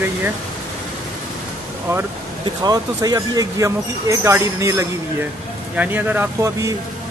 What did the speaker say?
रही है। और दिखाओ तो सही, अभी एक GMO की एक गाड़ी नहीं लगी हुई है। यानी अगर आपको अभी